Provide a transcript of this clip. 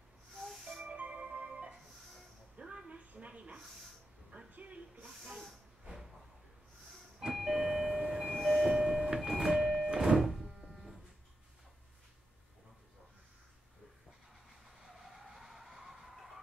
ドアが閉まります。ご注意ください。